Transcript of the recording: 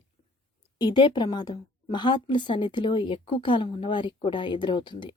ఇదే ప్రమాదం మహాత్ముల సన్నిధిలో ఎక్కువ కాలం ఉన్నవారికి కూడా ఎదురవుతుంది.